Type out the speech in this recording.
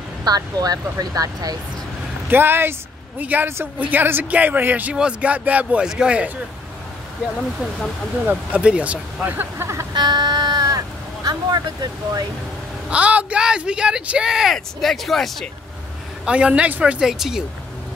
Bad boy, I've got really bad taste. Guys, we got us a gamer here. She wants got bad boys. Go ahead. Yeah, let me finish. I'm doing a video, sir. I'm more of a good boy. Oh, guys, we got a chance. Next question. On your next first date to you.